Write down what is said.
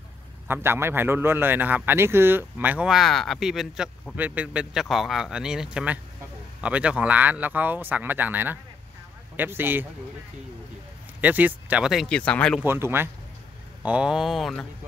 ทำจากไม้ไผ่ล้วนๆเลยนะครับ อันนี้คือหมายความว่าอ่ะพี่เป็นเจ้าของอ่ะอันนี้ใช่ไหม ครับผม อ๋อเป็นเจ้าของร้านแล้วเขาสั่งมาจากไหนนะ FC เขาอยู่ FC อยู่อังกฤษ FC จากประเทศอังกฤษสั่งมาให้ลุงพลถูกไหมอ๋อนะ มีตัว